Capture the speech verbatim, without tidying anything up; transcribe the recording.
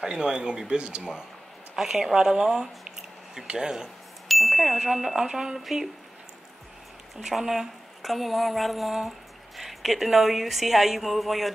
How you know I ain't gonna be busy tomorrow? I can't ride along. You can. Okay, I'm trying to. I'm trying to peep. I'm trying to come along, ride along, get to know you, see how you move on your.